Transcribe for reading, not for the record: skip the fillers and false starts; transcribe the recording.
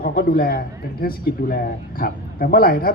เขาก็ดูแลเป็นเทศกิจดูแล ครับ แต่เมื่อไหร่ถ้า